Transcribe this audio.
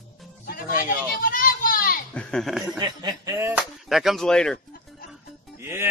But am I gonna get what I want? That comes later. Yeah.